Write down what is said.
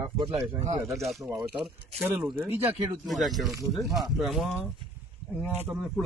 બદલાય છે. અહીંથી 1000 જાતનું વાવેતર કરેલું છે. બીજા ખેડૂત. બીજા ખેડૂતનું છે. તો એમાં અહીંયા તમને શું